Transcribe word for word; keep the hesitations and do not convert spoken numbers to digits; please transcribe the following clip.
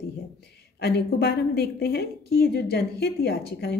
है। अनेकों बार हम देखते हैं कि ये जो जनहित याचिकाएं।